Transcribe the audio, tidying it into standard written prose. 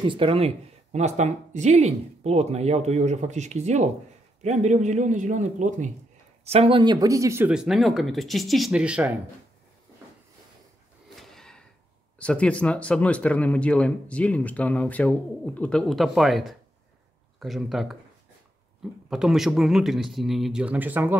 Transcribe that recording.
Стороны у нас там зелень плотная, я вот ее уже фактически сделал. Прям берем зеленый, зеленый, плотный. Самое главное, не обводите все, то есть намеками, то есть частично решаем. Соответственно, с одной стороны мы делаем зелень, потому что она вся утопает, скажем так. Потом мы еще будем внутренности на нее делать. Нам сейчас самое главное.